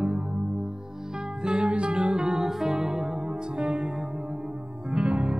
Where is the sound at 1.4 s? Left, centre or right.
Right.